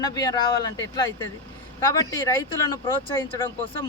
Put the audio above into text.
బియ్యం రావాలంటే ఎట్లా అవుతుంది? కాబట్టి రైతులను ప్రోత్సహించడం కోసం.